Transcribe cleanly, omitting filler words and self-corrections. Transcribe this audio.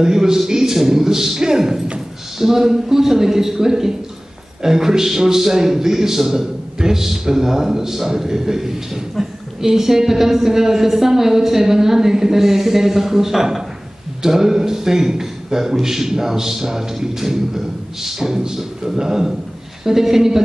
And he was eating the skin. Он кушал эти шкурки. And Krishna was saying, "These are the best bananas I've ever eaten." И еще и потом сказал, это самые лучшие бананы, которые я когда-либо кушал. Don't think that we should now start eating the skins of banana. Вы только не